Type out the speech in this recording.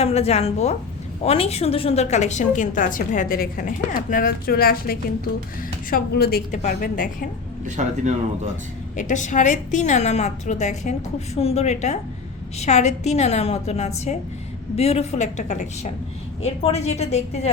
আমরা জানবো। অনেক সুন্দর সুন্দর কালেকশন কিন্তু আছে ভাইয়াদের এখানে। হ্যাঁ, আপনারা চলে আসলে কিন্তু সবগুলো দেখতে পারবেন। দেখেন, এটা 3.5 আনার মতো আছে। এটা 3.5 আনা মাত্র। দেখেন খুব সুন্দর, এটা 3.5 আনার মতন আছে। বিউটিফুল একটা কালেকশন। এরপরে যেটা দেখতে